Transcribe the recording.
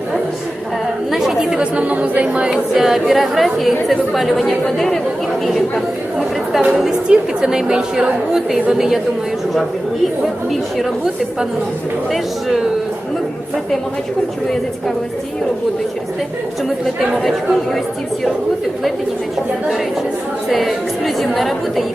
Наші діти в основному займаються пірографією, це випалювання по дереву і квілінгом. Ми представили листівки, це найменші роботи, і вони, я думаю, що і більші роботи панно. Теж ми плетемо гачком, чого я зацікавилася цією роботою, через те, що ми плетемо гачком, і ось ці всі роботи плетені гачком, до речі. Це ексклюзивна робота, їх.